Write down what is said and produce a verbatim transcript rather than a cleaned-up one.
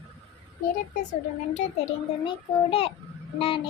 நெருப்பு சுடுமென்று தெரிந்துமே கூட நான்.